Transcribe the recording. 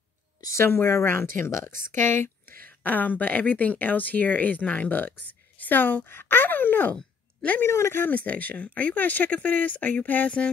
Somewhere around 10 bucks, okay? But everything else here is 9 bucks. So I don't know. Let me know in the comment section. Are you guys checking for this? Are you passing?